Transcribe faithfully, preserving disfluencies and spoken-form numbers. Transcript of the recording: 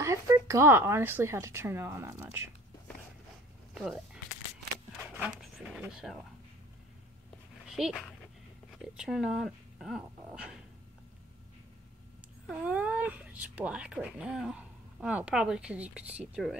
I forgot, honestly, how to turn it on that much. But I have to figure this out. See? It turned on. Oh. Um, it's black right now. Oh, probably because you can see through it.